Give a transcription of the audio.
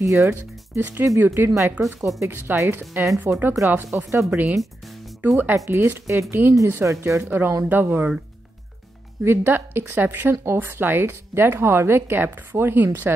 Years, distributed microscopic slides and photographs of the brain to at least 18 researchers around the world, with the exception of slides that Harvey kept for himself.